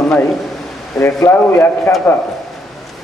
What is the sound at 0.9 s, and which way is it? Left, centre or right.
Speech, left.